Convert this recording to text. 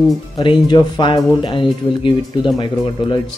a range of 5 volt and it will give it to the microcontroller.